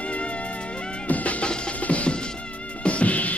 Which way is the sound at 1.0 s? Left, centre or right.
Left.